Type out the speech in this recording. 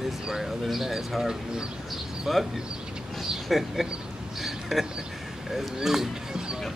It's right. Other than that, it's hard for me. Fuck you. That's me.